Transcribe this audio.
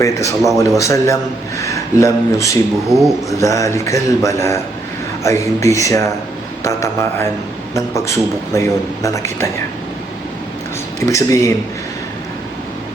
Propeta sallallahu alaihi wasallam, lam yusibhu dhalikal bala, ay hindi siya tatamaan ng pagsubok na yon na nakita niya. Ibig sabihin,